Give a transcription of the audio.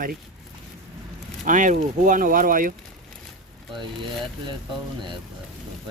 મારી અહીંયા હુવાનો વારો આવ્યો. એટલે કહું ને.